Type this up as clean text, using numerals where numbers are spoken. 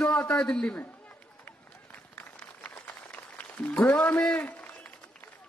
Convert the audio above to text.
आता है दिल्ली में। गोवा में।